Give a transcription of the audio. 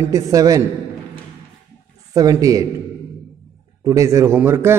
27, 78. Today's your homework.